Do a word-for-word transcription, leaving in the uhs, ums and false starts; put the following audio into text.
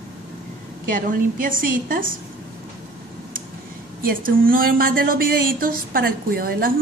Quedaron limpiecitas. Y este es uno más de los videitos para el cuidado de las manos.